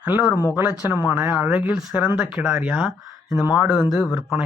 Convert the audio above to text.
நல்ல ஒரு முகலட்சணமான அழகில் சிறந்த கிடாரியாக இந்த மாடு வந்து விற்பனை.